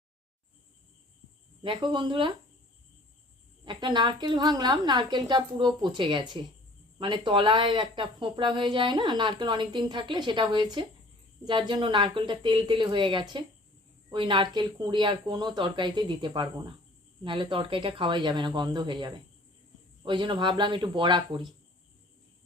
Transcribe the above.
দেখো বন্ধুরা, একটা নারকেল ভাঙলাম, নারকেলটা পুরো পচে গেছে, মানে তলায় একটা ফোঁপড়া হয়ে যায় না নারকেল অনেক দিন থাকলে, সেটা হয়েছে, যার জন্য নারকেলটা তেল তেলে হয়ে গেছে। ওই নারকেল কুঁড়ে আর কোনো তরকারিতে দিতে পারবো না, নাহলে তরকারিটা খাওয়াই যাবে না, গন্ধ হয়ে যাবে। ওই জন্য ভাবলাম একটু বড়া করি।